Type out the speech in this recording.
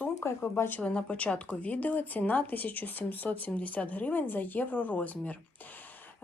Сумка, як ви бачили на початку відео, ціна 1770 гривень за євророзмір.